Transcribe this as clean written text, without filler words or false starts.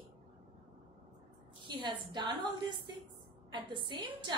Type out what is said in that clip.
He has done all these things. At the same time,